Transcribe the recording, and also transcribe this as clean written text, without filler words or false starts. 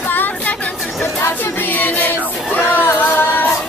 5 seconds without you being insecure.